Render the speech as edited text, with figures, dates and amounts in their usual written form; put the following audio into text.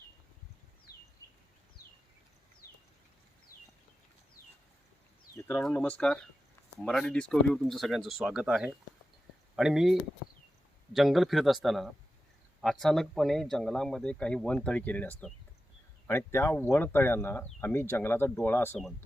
मित्रांनो नमस्कार, मराठी डिस्कवरीवर तुमचं सगळ्यांचं स्वागत आहे. आणि मी जंगल फिरत असताना अचानकपणे जंगलामध्ये काही वनतळी केलेली असतात आणि त्या वनतळ्यांना आम्ही जंगलाचा डोळा असं म्हणतो.